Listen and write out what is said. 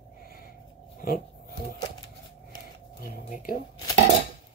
Oh, there we go.